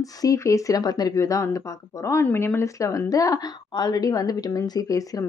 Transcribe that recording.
C face serum பற்றின review தான் வந்து பார்க்க போகிறோம். அண்ட் மினிமலிஸ்ட்டில் வந்து ஆல்ரெடி வந்து vitamin C face serum.